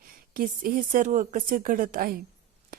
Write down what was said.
की हे सर्व कसे घडत आहे.